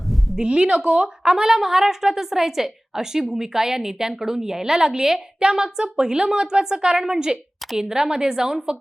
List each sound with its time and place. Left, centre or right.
0.3 s a woman's voice: right